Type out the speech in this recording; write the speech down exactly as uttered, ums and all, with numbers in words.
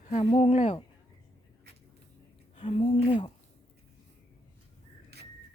ห้าโมงแล้ว ห้าโมงแล้ว